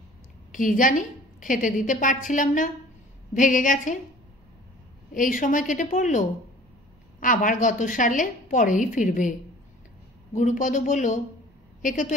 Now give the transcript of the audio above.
কি জানি, খেতে দিতে পারছিলাম না, ভেঙে গেছে। এই সময় কেটে পড়ল, আবার গত সারলে পরেই ফিরবে। গুরুপদ বলল, একে তো।